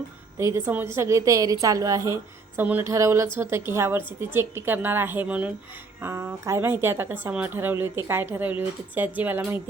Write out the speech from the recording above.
तर इथे समूची सगळी तयारी चालू आहे. समून ठरवलंच होतं की ह्या वर्षी तिची एकटी करणार आहे म्हणून. काय माहिती आता कशामुळे ठरवली होती, काय ठरवली होती, तिच्या जीवाला माहिती.